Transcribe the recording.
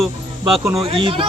বা কোনো ঈদ।